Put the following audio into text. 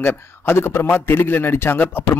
அதுக்கப்புறமா தெலுங்குல நடிச்சாங்க. அப்புறமா